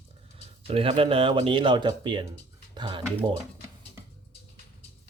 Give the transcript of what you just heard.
สวัสดีครับนะวันนี้เราจะเปลี่ยนฐานรีโมท